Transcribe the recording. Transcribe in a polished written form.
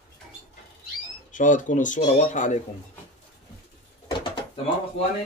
ان شاء الله تكون الصورة واضحة عليكم. تمام اخواني.